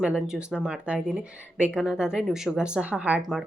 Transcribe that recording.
Melon ಜ್ಯೂಸನ್ನ ಮಾಡ್ತಾಯಿದ್ದೀನಿ. ಬೇಕನ್ನೋದಾದರೆ ನೀವು sugar ಸಹ ಆ್ಯಡ್.